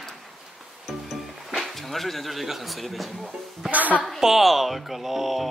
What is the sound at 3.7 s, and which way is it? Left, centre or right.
Speech, right.